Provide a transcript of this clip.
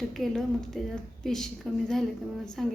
केलं, मग त्याच्यात पेशी कमी झाले तर म्हणून सांगितलं.